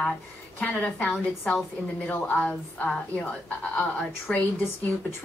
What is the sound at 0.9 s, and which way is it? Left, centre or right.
Speech, centre.